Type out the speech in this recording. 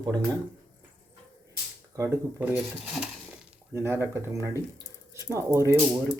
போடுங்க. கடுகு பொரியறதுக்கு கொஞ்சம் நேரம் இருக்கிறதுக்கு முன்னாடி சும்மா ஒரே ஒரு.